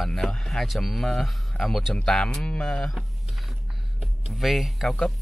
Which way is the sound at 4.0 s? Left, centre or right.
Centre.